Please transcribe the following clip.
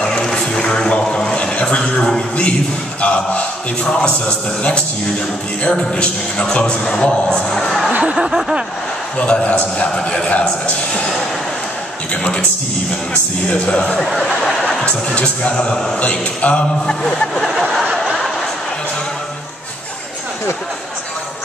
Are made to feel very welcome, and every year when we leave, they promise us that next year there will be air conditioning and no closing the walls. And, well, that hasn't happened yet, has it? You can look at Steve and see that looks like he just got out of the lake.